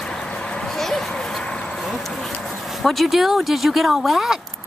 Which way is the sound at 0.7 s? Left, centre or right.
Centre.